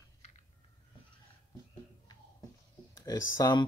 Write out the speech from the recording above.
A sample.